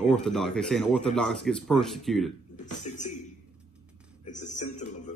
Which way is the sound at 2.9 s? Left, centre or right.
Centre.